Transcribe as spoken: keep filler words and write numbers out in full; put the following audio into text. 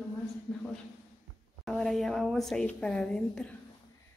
Más mejor. Ahora ya vamos a ir para adentro.